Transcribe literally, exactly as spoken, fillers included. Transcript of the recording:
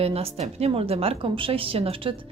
Następnie moldemarką przejść się na szczyt.